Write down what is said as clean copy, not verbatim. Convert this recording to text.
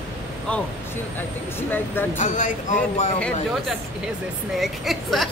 Oh, I think she likes that too. I like all wildlife. Her daughter has a snake.